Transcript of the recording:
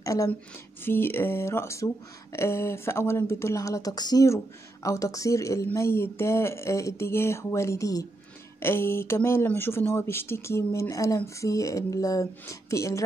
ألم في رأسه، فأولا بيدل على تقصيره أو تقصير الميت ده اتجاه والديه. كمان لما أشوف ان هو بيشتكي من ألم في.